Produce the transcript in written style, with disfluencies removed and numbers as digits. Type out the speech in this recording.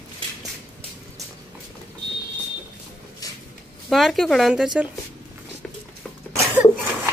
बाहर क्यों खड़ा, अंदर चल।